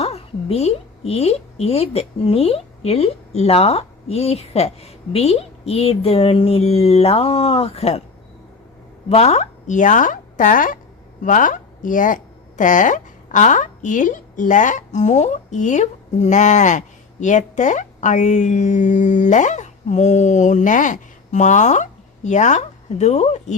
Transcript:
B E இத் நி இல் லா இஹ் B இதுனில்லாஹ. வ ய த வ ய த அ இல் ல மு இவ் ந யத அல்ல மூன மா ய து.